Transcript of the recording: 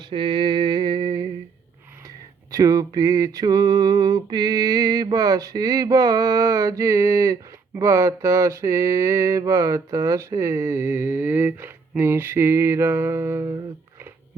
চুপি চুপি বাঁশি বাজে বাতাসে বাতাসে নিশিরাত।